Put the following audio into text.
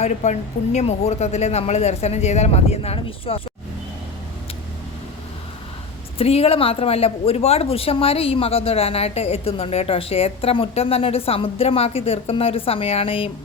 ഒരു പുണ്യമുഹൂർത്തത്തിൽ നമ്മൾ ദർശനം ചെയ്താൽ മതിയെന്നാണ് വിശ്വാസം. സ്ത്രീകൾ മാത്രമല്ല, ഒരുപാട് പുരുഷന്മാർ ഈ മകം തൊഴാനായിട്ട് എത്തുന്നുണ്ട് കേട്ടോ. ക്ഷേത്രമുറ്റം തന്നെ ഒരു സമുദ്രമാക്കി തീർക്കുന്ന ഒരു സമയമാണ് ഈ.